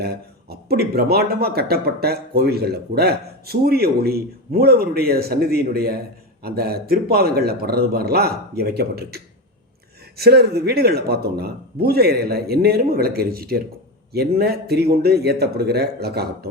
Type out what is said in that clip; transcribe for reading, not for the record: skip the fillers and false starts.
அப்படி பிரம்மாண்டமாக கட்டப்பட்ட கோவில்களில் கூட சூரிய ஒளி மூலவருடைய சந்நிதியினுடைய அந்த திருப்பாதங்களில் படுறது மாதிரிலாம் இங்கே வைக்கப்பட்டிருக்கு. சிலரது வீடுகளில் பார்த்தோம்னா பூஜை அறையில் எந்நேரமும் விளக்கு எரிச்சிட்டே இருக்கும். என்ன திரி கொண்டு ஏற்றப்படுகிற விளக்காகட்டும்.